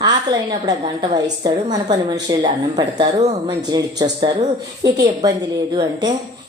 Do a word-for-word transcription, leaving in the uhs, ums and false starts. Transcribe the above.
ఆకలి అయినప్పుడు ఆ గంట వాయిస్తాడు, మన పని మనుషులు అన్నం పెడతారు, మంచినీళ్ళు ఇచ్చొస్తారు, ఇక ఇబ్బంది లేదు అంటే.